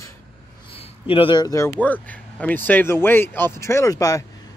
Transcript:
you know, their work. I mean, save the weight off the trailers by